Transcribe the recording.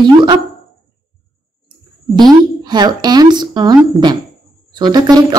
You up. D. Have ants on them. So the correct